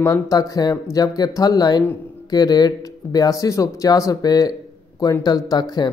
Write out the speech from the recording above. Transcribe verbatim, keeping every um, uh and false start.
मन तक हैं, जबकि थल नाइन के रेट बयासी सौ पचास रुपये क्विंटल तक हैं।